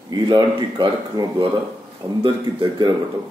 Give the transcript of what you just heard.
ఇలాంటి కార్యక్రమం ద్వారా అందరికీ దగ్గరవ్వటం.